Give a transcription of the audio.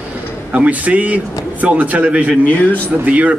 And we see on the television news that the